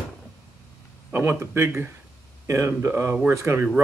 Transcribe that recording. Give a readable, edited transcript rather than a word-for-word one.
I want the big end where it's going to be